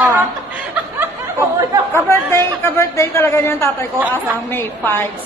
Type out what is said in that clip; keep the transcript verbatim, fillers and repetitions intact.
Ka-birthday, ka-birthday talaga niya ang tatay ko asang May five.